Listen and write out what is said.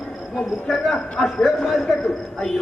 ముఖ్యంగా ఆ share market.